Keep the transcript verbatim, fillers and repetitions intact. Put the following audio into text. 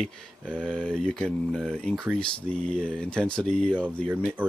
Uh, you can uh, increase the intensity of the or